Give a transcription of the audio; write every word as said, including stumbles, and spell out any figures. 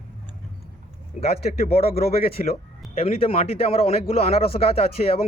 গাছটি একটি বড় গ্রোব্যাগে ছিল। এমনিতে মাটিতে আমার অনেকগুলো আনারস গাছ আছে এবং।